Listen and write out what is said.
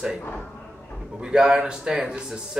But we gotta understand this is